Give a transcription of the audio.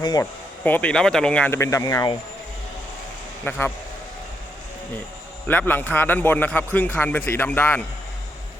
ทั้งหมด ปกติแล้วมาจากโรงงานจะเป็นดำเงา นะครับ นี่แรปหลังคาด้านบนนะครับ ครึ่งคันเป็นสีดำด้าน